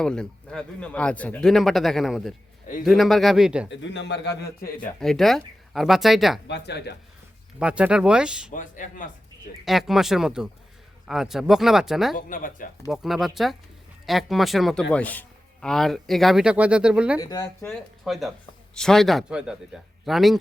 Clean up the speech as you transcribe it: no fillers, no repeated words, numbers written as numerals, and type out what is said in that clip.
বললেন? হ্যাঁ, 2 নাম্বার। আচ্ছা, 2 নাম্বারটা দেখেন আমাদের। 2 নাম্বার গাভী এটা। এই 2 নাম্বার গাভী হচ্ছে এটা। এটা আর বাচ্চা এটা? বাচ্চা এটা। বাচ্চাটার বয়স? বয়স 1 মাস হচ্ছে। 1 মাসের মতো। আচ্ছা, বকনা বাচ্চা না? বকনা বাচ্চা। বকনা বাচ্চা, 1 মাসের মতো বয়স। আর এই গাভীটা কয় দাঁতের বললেন? এটা হচ্ছে 6 দাঁত। 6 দাঁত। 6 দাঁত এটা। রানিং।